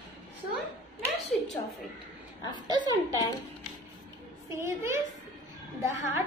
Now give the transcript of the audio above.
So now switch off it. After some time, see this, the heart.